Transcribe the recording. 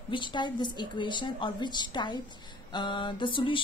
Which type this equation or which type the solution.